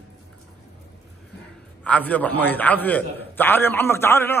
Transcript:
عافية أبو حميد، عافية. تعال يا عمك، تعال هنا.